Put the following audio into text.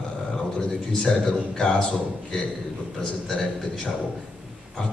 L'autorità giudiziaria per un caso che non presenterebbe, diciamo,